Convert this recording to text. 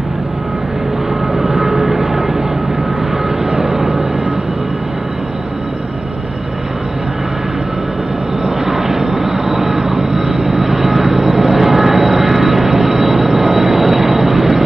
(no speech)